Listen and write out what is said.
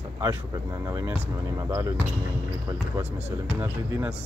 Aišku, kad nelaimėsime nei medalių, nei kvalifikuosimės į olimpines žaidynes.